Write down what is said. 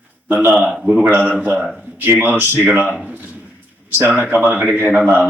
ನನ್ನ ಗುರುಗಳಾದಂಥ ಕೀಮಾರು ಶ್ರೀಗಳ ಶರಣ ಕಮಲಗಳಿಗೆ ನನ್ನ.